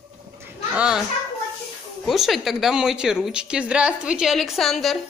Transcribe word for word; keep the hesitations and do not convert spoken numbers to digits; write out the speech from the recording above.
А, кушать? Тогда мойте ручки. Здравствуйте, Александр.